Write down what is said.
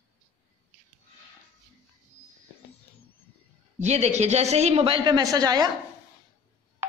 ये देखिए, जैसे ही मोबाइल पे मैसेज आया।